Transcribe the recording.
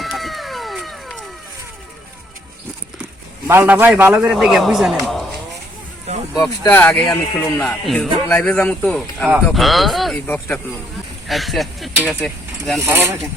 মালটা ভাই ভালো করে দেখে বুঝে নেন। বক্সটা আগে আমি খুলুম না, ফেসবুক লাইভে যাবো তো আমি তখন এই বক্সটা খুলুম। আচ্ছা ঠিক আছে, যান। ভালো থাকেন।